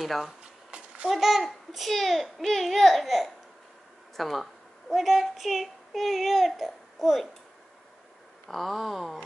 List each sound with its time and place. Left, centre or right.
0.0 s a child's voice: centre
0.4 s a sound: right
1.1 s a child's voice: centre
8.5 s a child's voice: centre